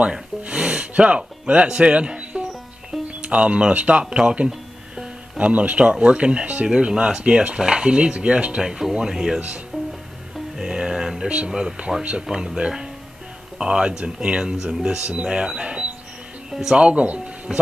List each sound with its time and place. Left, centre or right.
0.5 s music: right
3.2 s speech: right
5.4 s speech: right
8.6 s speech: centre
9.7 s music: centre
11.2 s speech: right
11.5 s speech: centre
12.0 s speech: right
12.3 s speech: centre